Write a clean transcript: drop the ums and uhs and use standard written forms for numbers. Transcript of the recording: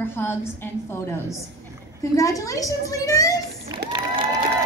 Hugs and photos. Congratulations, leaders!